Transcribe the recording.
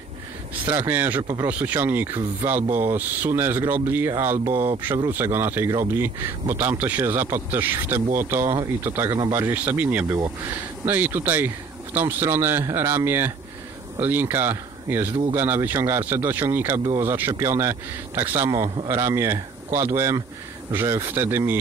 Strach miałem, że po prostu ciągnik albo zsunę z grobli, albo przewrócę go na tej grobli, bo tam to się zapadł też w te błoto i to tak no bardziej stabilnie było. No i tutaj w tą stronę ramię, linka jest długa na wyciągarce, do ciągnika było zaczepione, tak samo ramię kładłem, że wtedy mi